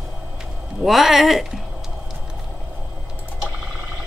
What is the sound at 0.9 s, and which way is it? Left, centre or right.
Speech, centre.